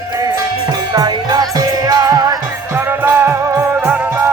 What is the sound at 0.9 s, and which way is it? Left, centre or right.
Music, right.